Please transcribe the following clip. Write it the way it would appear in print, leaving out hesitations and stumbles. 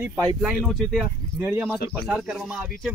પાઇપલાઇનો છે તે નેળિયામાંથી પસાર કરવામાં આવી છે.